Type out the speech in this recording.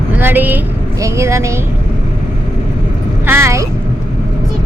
ನೋಡಿ ಹೆಂಗಿದಾನೆ. ಹಾಯ್.